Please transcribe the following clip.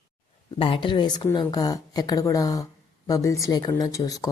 Batter వేసుకున్నాక ఎక్కడ కూడా బబుల్స్ లేకుండా చూసుకోవాలి.